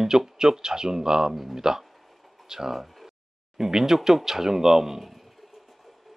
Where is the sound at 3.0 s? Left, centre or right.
Centre.